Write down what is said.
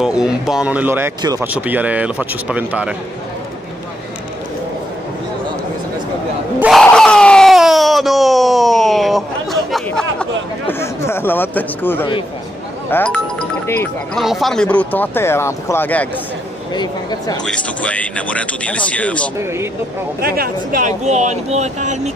Un bono nell'orecchio, lo faccio pigliare, lo faccio spaventare. Bono! Bella Matteo, scusami. Eh? Ma non farmi brutto, Matteo, era una piccola gags. Questo qua è innamorato di Alessia. Ragazzi, dai, buoni, buoni, calmi.